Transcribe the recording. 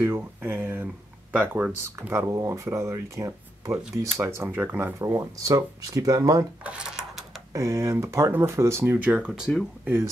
And backwards compatible won't fit either. You can't put these sights on Jericho 941. So just keep that in mind. And the part number for this new Jericho 2 is